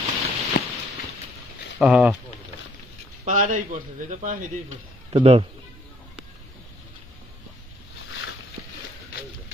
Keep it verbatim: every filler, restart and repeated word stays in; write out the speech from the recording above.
হ্যাঁ। পাহাড়াই পড়ছে, যেটা পা হেঁটেই পড়ছে। তো ধর।